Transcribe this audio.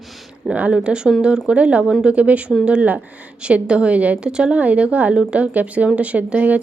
আলুটা সুন্দর করে লবণ ঢুকে বেশ সুন্দর সেদ্ধ হয়ে যায়। তো চলো এই দেখো আলুটা ক্যাপসিকামটা সেদ্ধ হয়ে গেছে।